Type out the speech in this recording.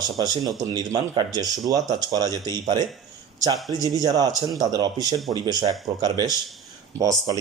পাশাপাশি নতুন নির্মাণ কার্যের শুরুয়াত আজ করা যেতেই পারে। চাকরিজীবী যারা আছেন তাদের অফিসের পরিবেশও এক প্রকার বেশ। বস।